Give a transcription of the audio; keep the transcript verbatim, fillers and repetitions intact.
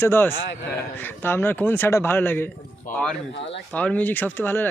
দশ। তা আপনার কোন সেটআপ ভালো লাগে? Power music. Power music সবচেয়ে ভালো লাগে।